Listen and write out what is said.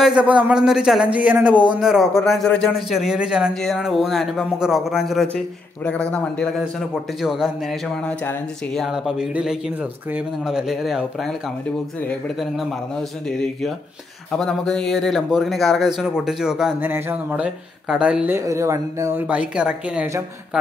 അപ്പോൾ നമ്മളിന്നൊരു ചലഞ്ച് ചെയ്യാനാണ് പോകുന്നത്. റോക്കറ്റ് റാഞ്ചർ വെച്ചാണ് ചെറിയൊരു ചലഞ്ച് ചെയ്യാനാണ് പോകുന്നത്. അതിനിപ്പോൾ നമുക്ക് റോക്കറ്റ് റാഞ്ചർ വെച്ച് ഇവിടെ കിടക്കുന്ന വണ്ടികളൊക്കെ ജസ്റ്റ് ഒന്ന് പൊട്ടിച്ച് നോക്കാം. അതിന് ശേഷമാണ് ആ ചലഞ്ച് ചെയ്യാനുള്ളത്. അപ്പോൾ വീഡിയോ ലൈക്ക് ചെയ്യാൻ, സബ്സ്ക്രൈബ് ചെയ്യുക, നിങ്ങളുടെ വിലയേറിയ അഭിപ്രായങ്ങൾ കമൻറ്റ് ബോക്സിൽ രേഖപ്പെടുത്താൻ നിങ്ങളെ മറന്ന ദിവസം ചെയ്തിരിക്കുക. അപ്പോൾ നമുക്ക് ഈ ഒരു ലംബോർഗിനി കാറൊക്കെ ജസ്റ്റ് ഒന്ന് പൊട്ടിച്ച് നോക്കാം. അതിന് ശേഷം നമ്മുടെ കടലിൽ ഒരു ബൈക്ക് ഇറക്കിയതിന് ശേഷം.